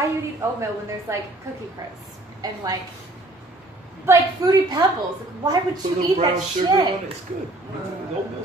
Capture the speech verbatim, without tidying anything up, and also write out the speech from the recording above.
You would eat oatmeal when there's like Cookie Crisp and like like Fruity Pebbles. Like, why would you Put a little eat that brown sugar shit? on it. It's good. It's, oatmeal's.